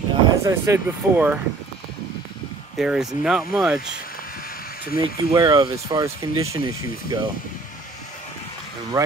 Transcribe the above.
Now, as I said before, there is not much to make you aware of as far as condition issues go. And right